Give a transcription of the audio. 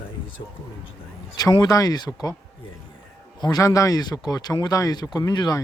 있었고 민주당이 있었고. 청우당이 있었고 예, 예. 공산당이 있었고 정우당이 있었고 민주당이.